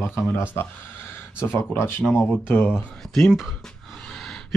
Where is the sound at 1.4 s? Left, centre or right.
Left.